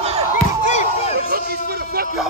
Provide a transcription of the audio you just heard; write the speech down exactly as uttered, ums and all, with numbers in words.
The cookies for the fucking.